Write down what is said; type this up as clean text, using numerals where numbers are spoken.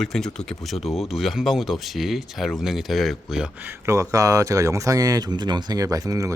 불편 쪽도 이렇게 보셔도 누유 한 방울도 없이 잘 운행이 되어 있고요. 그리고 아까 제가 좀 전 영상에 말씀드린